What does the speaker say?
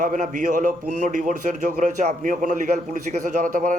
হবে না, বিয়ে হলেও পূর্ণ ডিভোর্সের যোগ রয়েছে। আপনিও কোনো লিগাল পুলিশি কেসে জড়াতে পারেন।